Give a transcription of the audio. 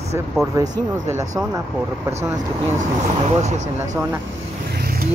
Por vecinos de la zona, por personas que tienen sus negocios en la zona. Y